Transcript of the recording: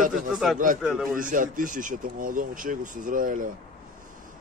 Собрать по 50 тысяч этому молодому человеку с Израиля.